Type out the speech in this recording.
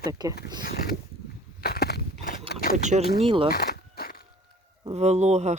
Таке почорніло, волога.